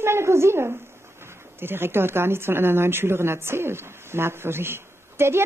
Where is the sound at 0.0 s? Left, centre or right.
Right.